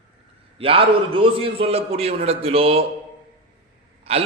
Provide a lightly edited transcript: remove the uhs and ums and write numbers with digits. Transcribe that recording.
யார் ஒரு ஜோசியம் சொல்லக்கூடியவனிடத்திலோ.